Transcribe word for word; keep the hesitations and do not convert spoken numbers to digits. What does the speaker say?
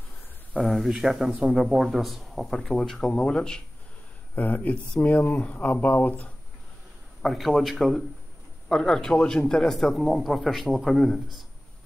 Uh, which happens on the borders of archaeological knowledge. Uh, it's mean about archaeological archaeology interested non-professional communities.